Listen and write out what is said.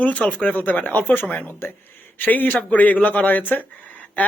Solve করে ফেলতে পারে অল্প সময়ের মধ্যে, সেই হিসাব করে এগুলো করা হয়েছে।